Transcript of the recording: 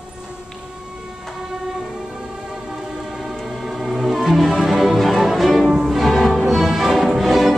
(no speech)